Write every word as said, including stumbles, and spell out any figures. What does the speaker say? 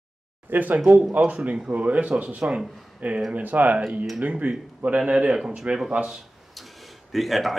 Efter en god afslutning på efterårssæsonen øh, med en sejr i Lyngby, hvordan er det at komme tilbage på græs? Det er.